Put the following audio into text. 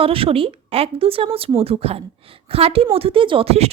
সরাসরি 1-2 চামচ মধু খান। খাঁটি মধুতে যথেষ্ট।